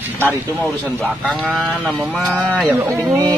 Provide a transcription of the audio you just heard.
Ntar itu mah urusan belakangan sama mama. Yang penting nih.